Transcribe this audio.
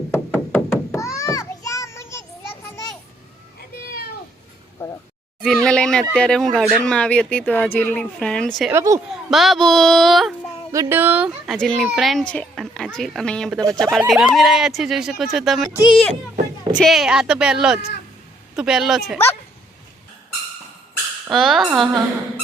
જીલને લઈને અત્યારે હું ગાર્ડનમાં આવી હતી, તો આ જીલની ફ્રેન્ડ છે. બાબુ, બાબુ, ગુડ્ડુ, આ જીલની ફ્રેન્ડ છે અને આ જીલ અને અહીંયા બધા બચ્ચા પાર્ટી રમી રહ્યા છે, જોઈ શકો છો તમે. છે આ તો પહેલો જ, તું પહેલો છે. આહા.